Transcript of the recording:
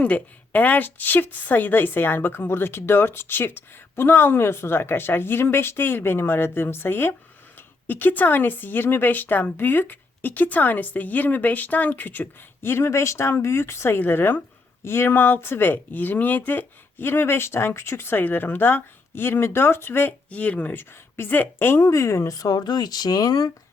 Şimdi eğer çift sayıda ise, yani bakın buradaki 4 çift, bunu almıyorsunuz arkadaşlar. 25 değil benim aradığım sayı. 2 tanesi 25'ten büyük, 2 tanesi de 25'ten küçük. 25'ten büyük sayılarım 26 ve 27, 25'ten küçük sayılarım da 24 ve 23. Bize en büyüğünü sorduğu için